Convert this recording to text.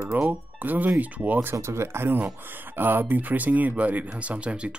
Because sometimes it works, sometimes I don't know. I've been pressing it, but sometimes it